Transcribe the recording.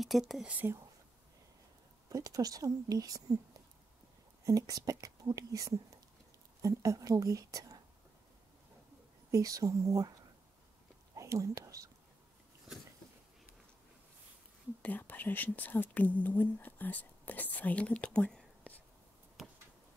Itself, but for some reason, inexplicable reason, an hour later, they saw more Highlanders. The apparitions have been known as the Silent Ones.